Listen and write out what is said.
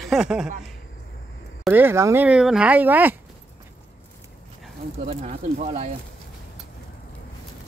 ดูดิหลังนี้มีปัญหาอีกไหม มันเกิดปัญหาขึ้นเพราะอะไรอะ